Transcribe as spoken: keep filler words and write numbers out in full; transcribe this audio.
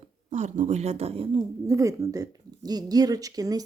Гарно виглядає. Ну, не видно, де тут дірочки, не.